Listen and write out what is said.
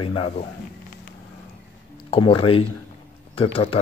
Reinado. Como rey, te trataré.